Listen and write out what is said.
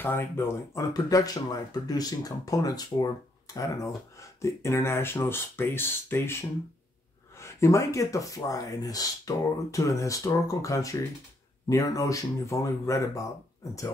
Iconic building on a production line producing components for, I don't know, the International Space Station. You might get to fly to an historical country near an ocean you've only read about until.